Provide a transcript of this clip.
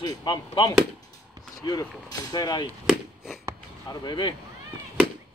Sí, vamos, vamos. Beautiful. Entera ahí. Claro, baby.